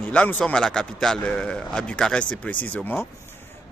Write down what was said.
Là, nous sommes à la capitale, à Bucarest précisément.